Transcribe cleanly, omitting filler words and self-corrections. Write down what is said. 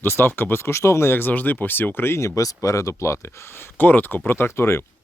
Доставка безкоштовна, як завжди, по всій Україні без передоплати. Коротко про трактори.